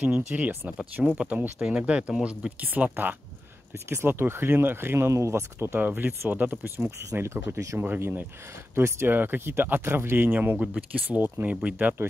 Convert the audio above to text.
Интересно. Почему? Потому что иногда это может быть кислота. То есть кислотой хренанул вас кто-то в лицо, да, допустим, уксусной или какой-то еще муравьиной. То есть какие-то отравления могут быть кислотные быть, да, то есть.